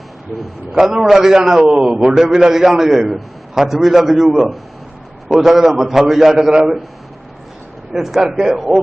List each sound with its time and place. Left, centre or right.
0.7 s a man's voice: centre
7.9 s a man's voice: centre